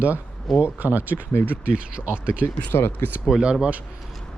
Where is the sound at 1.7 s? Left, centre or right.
Right.